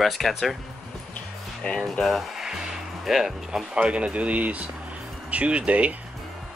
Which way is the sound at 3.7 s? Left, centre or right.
Right.